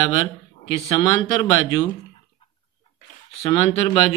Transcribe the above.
બરાબર કે સમાંતર બાજુ.